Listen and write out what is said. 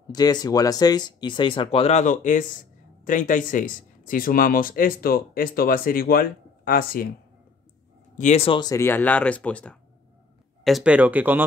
Y es igual a 6 y 6 al cuadrado es 36. Si sumamos esto, esto va a ser igual a 100. Y eso sería la respuesta. Espero que conozcan.